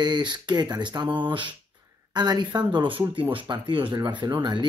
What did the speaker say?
¿Qué tal estamos? Analizando los últimos partidos del Barcelona en